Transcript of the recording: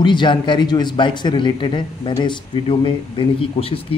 पूरी जानकारी जो इस बाइक से रिलेटेड है मैंने इस वीडियो में देने की कोशिश की।